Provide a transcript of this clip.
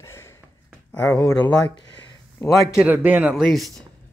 I would have liked it to have been at least